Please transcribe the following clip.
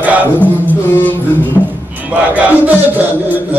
Ibe ka anyị.